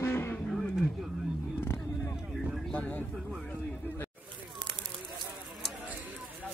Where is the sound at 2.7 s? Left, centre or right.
Left.